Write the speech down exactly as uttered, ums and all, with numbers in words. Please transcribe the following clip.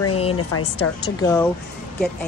If I start to go get